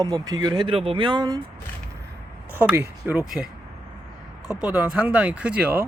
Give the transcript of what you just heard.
한번 비교를 해드려 보면 컵이 이렇게 컵보다는 상당히 크죠.